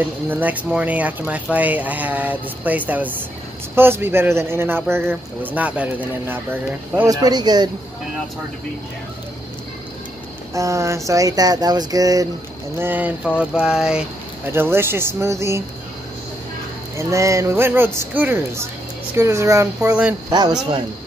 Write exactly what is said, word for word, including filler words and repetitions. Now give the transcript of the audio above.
And the next morning after my fight, I had this place that was supposed to be better than In-N-Out Burger. It was not better than In-N-Out Burger, but it was pretty good. In-N-Out's hard to beat, yeah. Uh, so I ate that. That was good. And then followed by a delicious smoothie. And then we went and rode scooters. Scooters around Portland. That was fun.